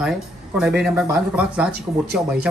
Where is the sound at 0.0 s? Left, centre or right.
Centre.